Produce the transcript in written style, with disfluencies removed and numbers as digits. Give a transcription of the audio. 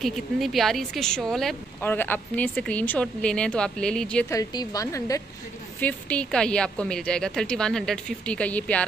कितनी प्यारी इसके शॉल है और अगर अपने स्क्रीनशॉट लेने हैं तो आप ले लीजिए। 3150 का ये आपको मिल जाएगा। 3150 का ये प्यारा।